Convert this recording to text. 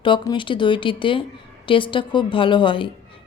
টক মিষ্টি দইটিতে টেস্টটা খুব ভালো হয়।